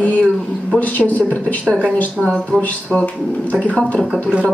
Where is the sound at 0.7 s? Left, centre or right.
Left.